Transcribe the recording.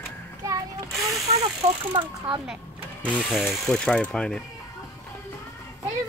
Daddy, I'm trying to find a Pokemon comic. Okay, go try to find it.